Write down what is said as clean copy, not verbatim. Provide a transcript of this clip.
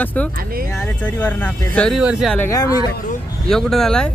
तू? मी आले चरीवर ना. चरी वर्षी आलाय का? मी यो कुठून आलाय?